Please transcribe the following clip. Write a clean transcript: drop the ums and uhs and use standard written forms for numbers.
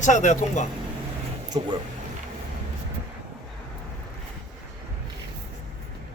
차 내가 통과. 저 뭐야?